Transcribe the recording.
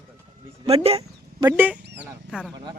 Birthday birthday તારા.